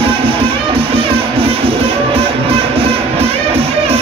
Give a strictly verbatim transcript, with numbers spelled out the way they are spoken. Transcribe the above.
(no speech)